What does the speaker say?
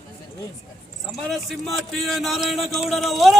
Samarasimha TA. ನಾರಾಯಣಗೌಡರ.